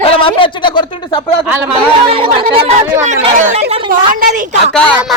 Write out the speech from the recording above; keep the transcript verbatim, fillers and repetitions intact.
వాళ్ళ మమ్మీ వచ్చింటే కొడుతుంటే సపరేట్. వాళ్ళ మమ్మీ బాగుండదు ఇంకా. అక్క.